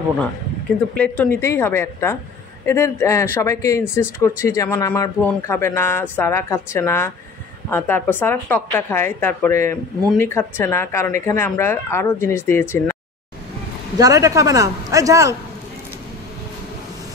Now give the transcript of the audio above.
না, কিন্তু প্লেট তো নিতেই হবে একটা। এদের সবাইকে ইনসিস্ট করছি, যেমন আমার বোন খাবে না, সারা খাচ্ছে না, তারপর সারা টকটা খায়, তারপরে মুন্নি খাচ্ছে না, কারণ এখানে আমরা আরও জিনিস দিয়েছি। যারা এটা খাবে না, এই ঝাল।